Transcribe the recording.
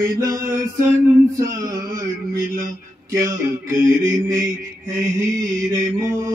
मिला संसार मिला, क्या करने हैं हीरे।